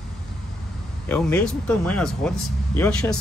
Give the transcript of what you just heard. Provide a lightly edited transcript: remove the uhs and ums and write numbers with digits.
É o mesmo tamanho as rodas. Eu achei